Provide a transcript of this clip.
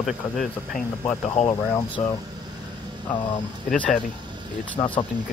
Because it is a pain in the butt to haul around, so it is heavy. It's not something you can